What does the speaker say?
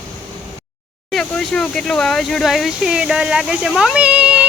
શકો છો કેટલું વાવાઝોડું આવ્યું છે, ડર લાગે છે મમ્મી.